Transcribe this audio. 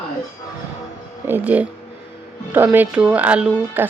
এই যে টমেটো, আলু, কাঁচা।